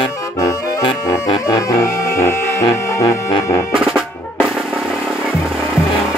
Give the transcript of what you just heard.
(no speech)